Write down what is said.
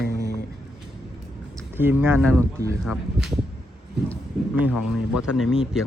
ทีมงานนักดนตรีครับ มีห้องนี้บ่ทันได้มีเตียง